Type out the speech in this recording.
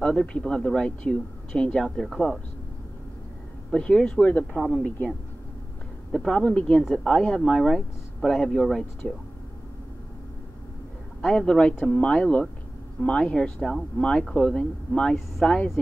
Other people have the right to change out their clothes. But here's where the problem begins. The problem begins that I have my rights, but I have your rights too. I have the right to my look, my hairstyle, my clothing, my sizing.